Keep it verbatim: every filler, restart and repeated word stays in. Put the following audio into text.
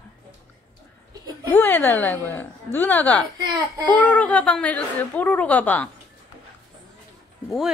뭐 해달라고요? 누나가 뽀로로 가방 매줬어요. 뽀로로 가방. 뭐?